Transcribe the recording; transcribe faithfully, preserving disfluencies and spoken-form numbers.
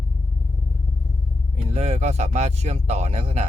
Mirror ก็สามารถเชื่อมต่อในลักษณะ